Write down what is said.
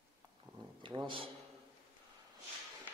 Вот, раз.